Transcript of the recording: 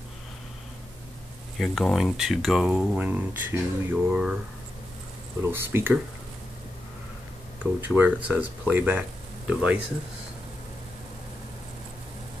You're going to go into your little speaker, go to where it says playback devices.